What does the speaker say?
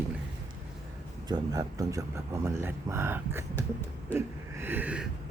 เลย ยอมรับต้องยอมรับว่ามันแรดมาก